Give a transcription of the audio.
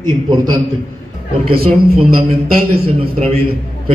Importante, porque son fundamentales en nuestra vida.